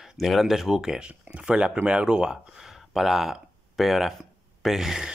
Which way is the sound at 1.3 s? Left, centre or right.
Right.